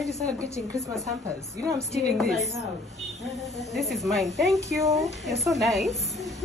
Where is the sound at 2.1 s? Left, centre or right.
Centre.